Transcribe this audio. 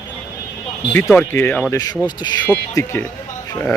বিতর্কে আমাদের সমস্ত শক্তিকে।